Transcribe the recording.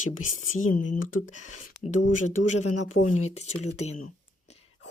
Чи безцінний. Ну, тут дуже-дуже ви наповнюєте цю людину.